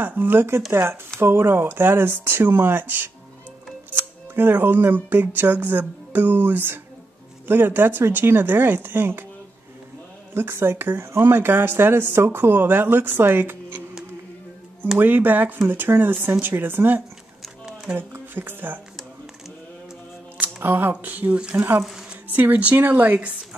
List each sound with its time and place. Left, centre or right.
0.0 s speech: right
10.3 s speech: right
15.0 s speech: right
20.3 s a sound: right
20.9 s speech: right